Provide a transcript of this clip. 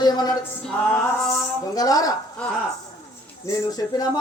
ఏమన్నాడు? దొంగలారా, నేను చెప్పిన.